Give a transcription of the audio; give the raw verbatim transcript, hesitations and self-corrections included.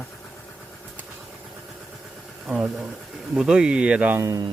어, 무더위랑.